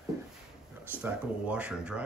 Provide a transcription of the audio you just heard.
Got a stackable washer and dryer.